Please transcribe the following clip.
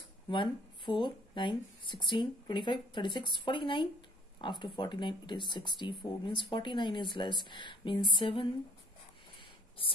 1, 4, 9, 16, 25, 36, 49. After 49 it is 64, means 49 is less, means 7.